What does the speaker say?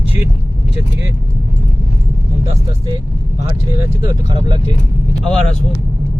নিচের দিকে মনটা আস্তে আস্তে পাহাড় ছেড়ে যাচ্ছে, তো একটু খারাপ লাগছে। আবার আসবো।